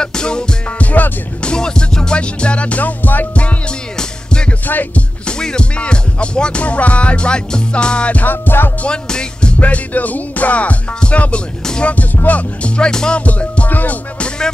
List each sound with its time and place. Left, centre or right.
0.0 s music: centre
0.7 s music: left
1.4 s music: centre; by 5.0 s left
5.2 s music: centre
8.3 s music: left
8.8 s music: centre
9.6 s music: left; by 13.2 s centre
13.2 s music: left